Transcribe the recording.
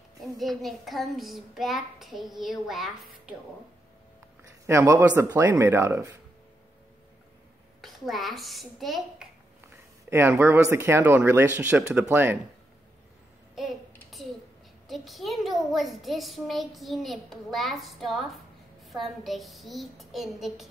And then it comes back to you after. And what was the plane made out of? Plastic. And where was the candle in relationship to the plane? The candle was just making it blast off from the heat in the